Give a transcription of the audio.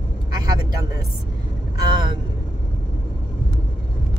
I haven't done this.